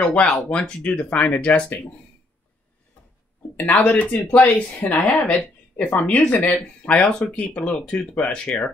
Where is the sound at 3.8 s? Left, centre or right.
Left.